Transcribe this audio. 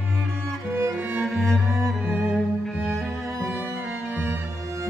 (no speech)